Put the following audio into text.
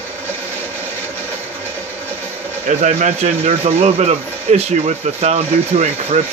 As I mentioned, there's a little bit of issue with the sound due to encryption.